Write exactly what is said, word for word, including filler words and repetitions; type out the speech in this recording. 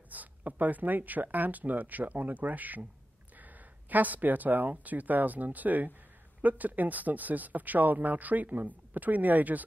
Of both nature and nurture on aggression. Caspi et al. two thousand two looked at instances of child maltreatment between the ages